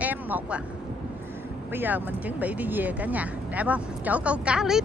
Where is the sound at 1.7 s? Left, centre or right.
Centre.